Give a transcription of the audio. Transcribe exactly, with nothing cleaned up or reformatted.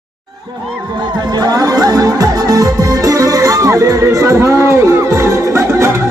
बहुत बहुत धन्यवाद। ᱟᱹᱰᱤ ᱟᱹᱰᱤ ᱥᱟᱨᱦᱟᱣ।